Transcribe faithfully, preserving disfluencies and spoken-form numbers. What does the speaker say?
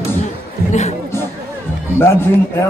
Imagine.